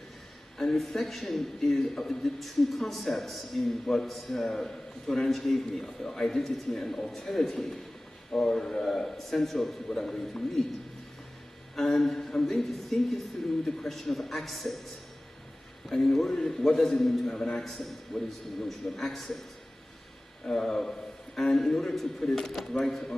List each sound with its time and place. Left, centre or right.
0.6 s a man's voice: centre
11.7 s a man's voice: centre
15.9 s a man's voice: centre
20.5 s a man's voice: centre